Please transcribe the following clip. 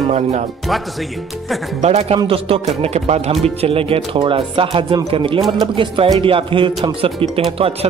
मानना। बात तो सही है। बड़ा काम दोस्तों करने के बाद हम भी चले गए थोड़ा सा हजम करने के लिए, मतलब कि स्प्राइट या फिर थम्सअप पीते हैं तो अच्छा।